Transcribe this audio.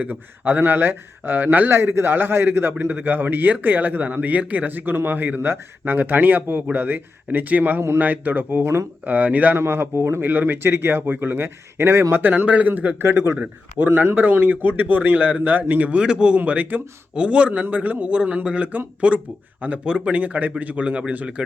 இருக்கும். அதனால் நல்லா இருக்குது, அழகாக இருக்குது அப்படின்றதுக்காக வேண்டி இயற்கை அழகு தான். அந்த இயற்கையை ரசிக்கணுமாக இருந்தால் நாங்கள் தனியாக போகக்கூடாது. நிச்சயமாக முன்னாயத்தோட போகணும், நிதானமாக போகணும். எல்லோரும் எச்சரிக்கையாக போய்க்கொள்ளுங்க. எனவே மற்ற நண்பர்களுக்கு வந்து கேட்டுக்கொள்கிறேன், ஒரு நண்பரை நீங்கள் கூட்டி போடுறீங்களா இருந்தால் நீங்கள் வீடு போகும் வரைக்கும் ஒவ்வொரு நண்பர்களும் ஒவ்வொரு நண்பர்களுக்கும் பொறுப்பு, அந்த பொறுப்பை நீங்கள் கடைபிடிச்சு கொள்ளுங்க அப்படின்னு சொல்லி.